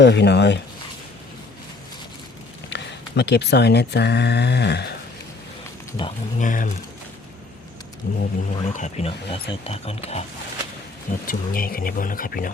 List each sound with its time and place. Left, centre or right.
0.0 s speech: left
2.6 s speech: left
6.0 s speech: left
8.1 s speech: left
11.3 s speech: left